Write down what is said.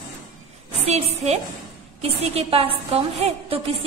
Seeds है, किसी के पास कम है तो किसी।